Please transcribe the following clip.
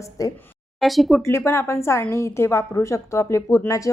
असते. अशी कुठली पण आपण चाळणी इथे वापरू शकतो. आपले पुरणाचे.